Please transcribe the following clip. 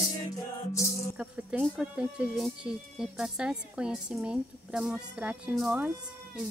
Foi tão importante a gente passar esse conhecimento para mostrar que nós